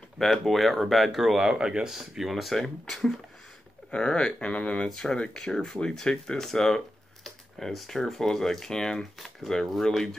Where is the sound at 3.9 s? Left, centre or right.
Centre.